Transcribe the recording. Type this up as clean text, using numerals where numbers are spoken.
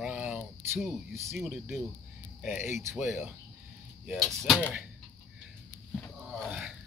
Round two. You see what it do at 8:12. Yes, sir.